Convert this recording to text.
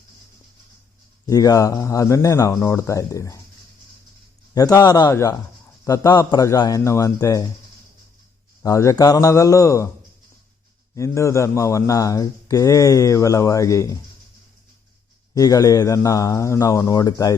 ಈಗ ಅದನ್ನೇ ನಾವು ನೋಡ್ತಾ ಇದ್ದೀವಿ. ಯಥಾ ರಾಜ ತಥಾ ಪ್ರಜಾ ಎನ್ನುವಂತೆ ರಾಜಕಾರಣದಲ್ಲೂ ಹಿಂದೂ ಧರ್ಮವನ್ನು ಕೇವಲವಾಗಿ ಹೀಗಳೆಯುವುದನ್ನು ನಾವು ನೋಡ್ತಾ.